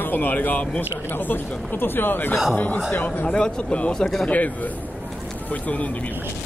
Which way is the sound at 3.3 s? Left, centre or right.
Centre.